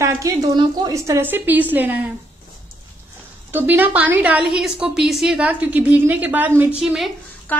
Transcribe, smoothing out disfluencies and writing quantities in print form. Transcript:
के दोनों को इस तरह से पीस लेना है। तो बिना पानी डाले ही इसको पीसिएगा, क्योंकि भीगने के बाद मिर्ची में